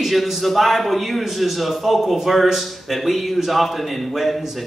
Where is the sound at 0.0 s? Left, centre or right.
Centre.